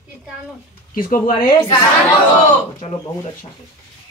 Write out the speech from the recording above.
किसानों। किसको बुआ रे? किसानों को। चलो बहुत अच्छा।